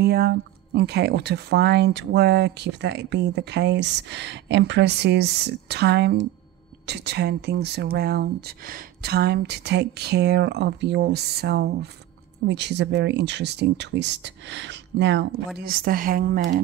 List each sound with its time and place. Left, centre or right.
0.0 s speech: right